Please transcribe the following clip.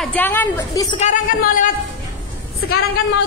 Jangan di sekarang kan mau lewat, sekarang kan mau.